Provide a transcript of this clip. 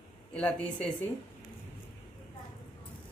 ఇలా తీసేసి.